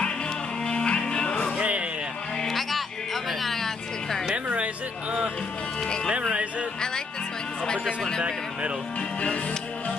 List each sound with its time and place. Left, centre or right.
0.7 s music: left
1.6 s music: right
2.4 s music: centre
7.8 s speech: centre